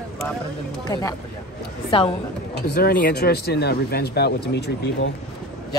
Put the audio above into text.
Kana. Saul. Is there any interest in a revenge bout with Dmitry Bivol?